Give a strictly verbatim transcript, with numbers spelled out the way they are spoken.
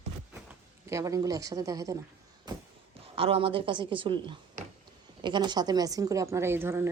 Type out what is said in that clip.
গ্যাবার্ডিংগুলো একসাথে দেখাইতো না। আরও আমাদের কাছে কিছু এখানে সাথে ম্যাচিং করে আপনারা এই ধরনের।